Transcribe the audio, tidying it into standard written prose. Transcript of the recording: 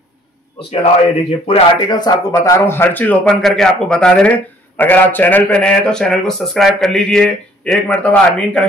उसके अलावा ये देखिए पूरे आर्टिकल्स आपको बता रहा हूँ, हर चीज ओपन करके आपको बता दे रहे हैं। अगर आप चैनल पे नए हैं तो चैनल को सब्सक्राइब कर लीजिए। एक मरतबा अरमीन।